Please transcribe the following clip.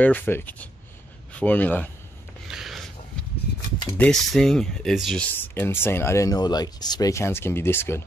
Perfect formula. This thing is just insane. I didn't know like spray cans can be this good.